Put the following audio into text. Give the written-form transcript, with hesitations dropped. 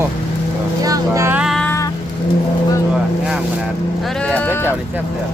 พี่น้องจ้า งามขนาด เอาเด้อ แซ่บเด้อเจ้านี่แซ่บแซ่บ.